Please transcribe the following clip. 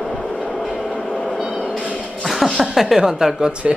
Levanta el coche.